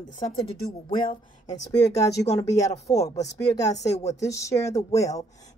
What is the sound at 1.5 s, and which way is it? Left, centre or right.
Speech, centre.